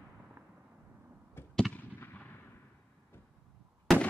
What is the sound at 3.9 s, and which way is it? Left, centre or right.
Fireworks, centre.